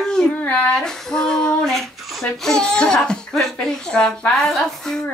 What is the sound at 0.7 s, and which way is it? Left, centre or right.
Speech, centre.